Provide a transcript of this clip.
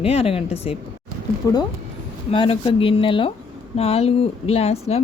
అరగంట సేపు. ఇప్పుడు మరొక గిన్నెలో 4 గ్లాసుల.